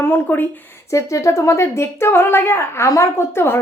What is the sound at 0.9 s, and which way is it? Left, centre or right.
A woman's voice, left.